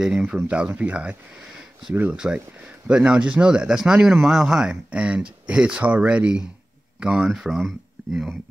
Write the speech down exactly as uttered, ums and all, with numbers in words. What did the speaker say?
Stadium from a thousand feet high. See what it looks like. But now just know that that's not even a mile high, and it's already gone from, you know,